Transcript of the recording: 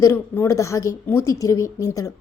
ನೋಡದ ಹಾಗೆ ಮೂತಿ ತಿರುವಿ ನಿಂತಳು.